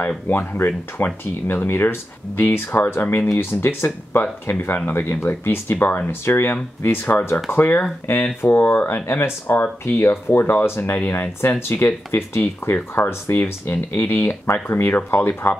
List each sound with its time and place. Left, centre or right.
0.3 s speech: left